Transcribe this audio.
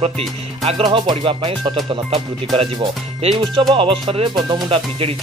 ପ୍ରତି ଆଗ୍ରହ ବଢ଼ିବା ପାଇଁ ସଚେତନତା ବୃଦ୍ଧି କରାଯିବ। ଏହି ଉତ୍ସବ ଅବସରରେ ବନ୍ଧମୁଣ୍ଡା ବିଜେଡି।